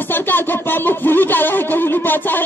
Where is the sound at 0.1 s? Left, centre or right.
Left.